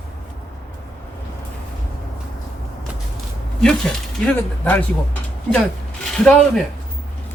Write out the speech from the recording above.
이렇게 나르시고 이제 그 다음에.